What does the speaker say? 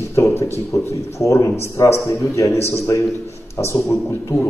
Каких-то вот таких вот форм, страстные люди, они создают особую культуру.